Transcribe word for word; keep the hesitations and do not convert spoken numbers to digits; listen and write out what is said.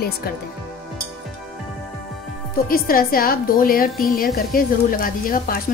Place कर दें। तो इस तरह से आप दो लेयर तीन लेयर करके ज़रूर लगा दीजिएगा पार्चमेंट।